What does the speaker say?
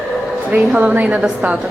Твій головний недостаток.